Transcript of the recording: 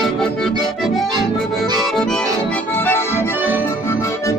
(no speech)